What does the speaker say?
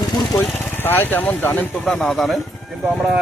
পুকুর কই, তাই কেমন জানেন তোমরা না জানেন, কিন্তু আমরা।